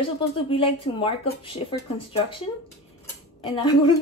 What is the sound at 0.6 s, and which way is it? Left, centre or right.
A woman's voice, centre.